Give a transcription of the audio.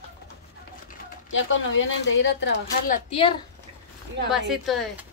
Ya cuando vienen de ir a trabajar la tierra, un vasito de